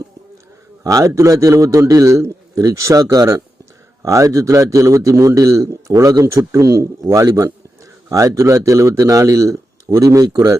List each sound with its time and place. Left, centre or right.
0.9 s speech: right